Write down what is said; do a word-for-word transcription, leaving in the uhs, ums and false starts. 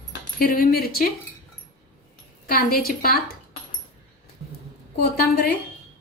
हिरवी मिरची, कांद्याची पात, कोथिंबीर.